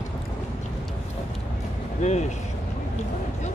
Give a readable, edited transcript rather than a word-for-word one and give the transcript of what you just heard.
Fish.